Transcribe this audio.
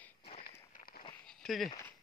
ठीक है।